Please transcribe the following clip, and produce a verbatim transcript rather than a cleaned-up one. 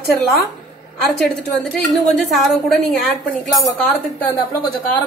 அரைச்சிடலாம். அரைச்சி எடுத்துட்டு வந்துட்டு இன்னும் கொஞ்சம் சாதம் கூட நீங்க ஆட் பண்ணிக்கலாம். உங்க காரத்துக்கு தகுந்தாப்புல கொஞ்சம் காரம்.